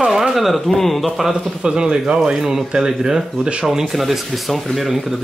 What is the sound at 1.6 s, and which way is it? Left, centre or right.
Speech, right.